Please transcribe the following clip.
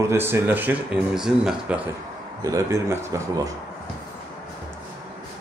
Burada isə yerləşir evimizin mətbəxi. Belə bir mətbəxi var.